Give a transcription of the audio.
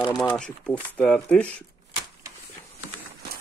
A másik posztert is.